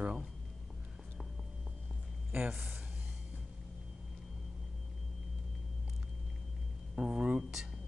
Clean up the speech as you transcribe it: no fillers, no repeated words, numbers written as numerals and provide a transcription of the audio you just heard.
If root